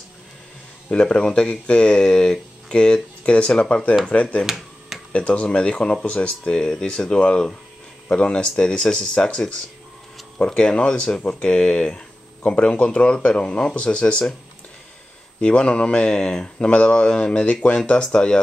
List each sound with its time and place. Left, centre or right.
0.8 s speech: left
4.5 s finger snapping: centre
5.1 s speech: left
15.4 s speech: centre